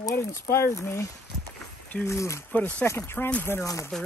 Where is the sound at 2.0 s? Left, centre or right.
Left.